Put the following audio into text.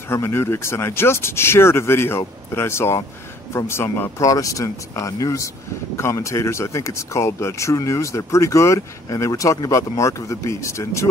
Hermeneutics, and I just shared a video that I saw from some Protestant news commentators. I think it's called TruNews. They're pretty good, and they were talking about the mark of the beast. And two